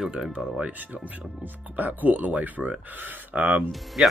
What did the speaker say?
Still doing, by the way. I'm about a quarter of the way through it. Yeah.